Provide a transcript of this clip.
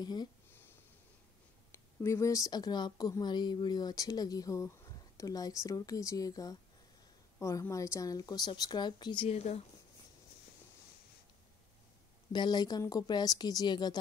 हैं। व्यूअर्स, अगर आपको हमारी वीडियो अच्छी लगी हो तो लाइक ज़रूर कीजिएगा और हमारे चैनल को सब्सक्राइब कीजिएगा, बेल आइकन को प्रेस कीजिएगा।